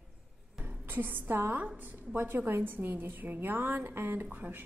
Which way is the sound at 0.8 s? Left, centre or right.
Right.